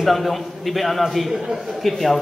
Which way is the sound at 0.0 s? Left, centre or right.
Centre.